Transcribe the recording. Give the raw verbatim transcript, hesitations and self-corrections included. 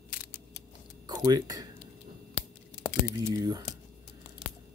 Quick review.